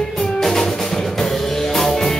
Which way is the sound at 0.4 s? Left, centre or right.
Centre.